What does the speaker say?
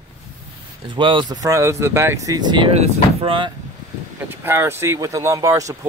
As well as the front, those are the back seats here. This is the front. Got your power seat with the lumbar support.